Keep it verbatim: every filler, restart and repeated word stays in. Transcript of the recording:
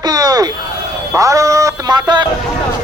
কি ভারত মাতা।